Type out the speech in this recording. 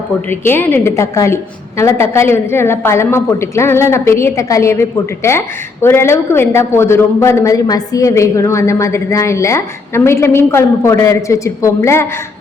போட்டிருக்கேன். 2 தக்காளி. நல்லா தக்காளி வந்துட்டு நல்லா பழமாக போட்டுக்கலாம். நல்லா நான் பெரிய தக்காளியாகவே போட்டுட்டேன். ஓரளவுக்கு வெந்தால் போதும். ரொம்ப அந்த மாதிரி மசிய வேகணும் அந்த மாதிரி தான் இல்லை. நம்ம வீட்டில் மீன் குழம்பு பவுடர் அரைச்சி வச்சுருப்போம்ல,